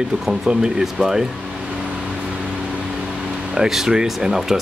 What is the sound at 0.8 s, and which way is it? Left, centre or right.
Speech, centre.